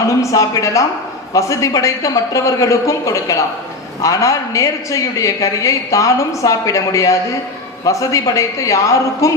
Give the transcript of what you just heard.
தானும் சாப்பிடலாம், வசதி படைத்த மற்றவர்களுக்கும் கொடுக்கலாம். ஆனால் நேர்ச்சையுடைய கறியை தானும் சாப்பிட முடியாது, வசதி படைத்த யாருக்கும்.